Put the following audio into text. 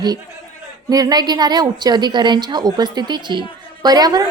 निर्णय घेणाऱ्या उच्च अधिकाऱ्यांच्या उपस्थितीची पर्यावरण.